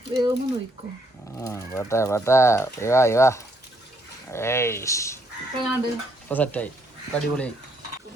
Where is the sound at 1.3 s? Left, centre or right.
Centre.